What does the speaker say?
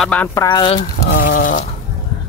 អត់បានប្រើអឺ។